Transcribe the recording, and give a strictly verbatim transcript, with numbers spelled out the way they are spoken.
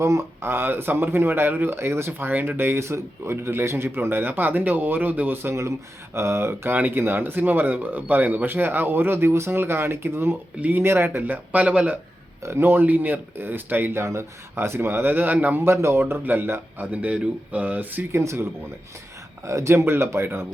അപ്പം സമ്മർ ഫിന്നുമായിട്ട് അയാളൊരു ഏകദേശം five hundred days ഒരു റിലേഷൻഷിപ്പിലുണ്ടായിരുന്നു. അപ്പോൾ അതിന്റെ ഓരോ ദിവസങ്ങളും ആ, കാണിക്കുന്നതാണ് സിനിമ പറയുന്നത് പറയുന്നത്. പക്ഷേ ആ ഓരോ ദിവസങ്ങൾ കാണിക്കുന്നതും ലീനിയർ ആയിട്ടല്ല, പല പല നോൺ ലീനിയർ സ്റ്റൈലിലാണ് ആ സിനിമ. അതായത് ആ നമ്പറിന്റെ ഓർഡറിലല്ല അതിന്റെ ഒരു സീക്വൻസുകൾ പോകുന്നത്, ജമ്പിൾഡ് ആയിട്ടാണ്.